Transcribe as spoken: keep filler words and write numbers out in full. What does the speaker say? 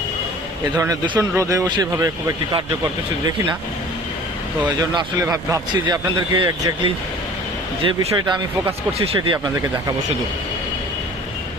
এ ধরনের দূষণ রোধেও সেভাবে খুব একটি কার্যকর কিছু দেখি না। তো এই জন্য আসলে ভাবছি যে আপনাদেরকে এক্স্যাক্টলি যে বিষয়টা আমি ফোকাস করছি সেটি আপনাদেরকে দেখাবো শুধু।